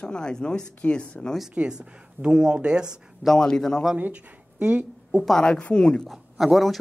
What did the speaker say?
Não esqueça, não esqueça. Do 1 ao 10, dá uma lida novamente e o parágrafo único. Agora, onde